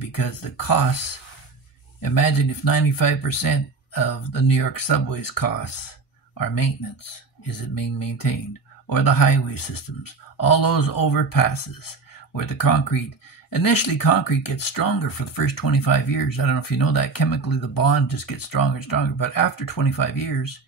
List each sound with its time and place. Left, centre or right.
0.1 s speech: left